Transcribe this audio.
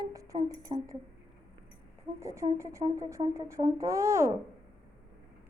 Chantu Chantu Chantu Chantu Chantu Chantu Chantu.